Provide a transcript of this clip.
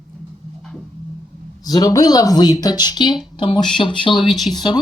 Зробила виточки, тому що в чоловічій сорочці.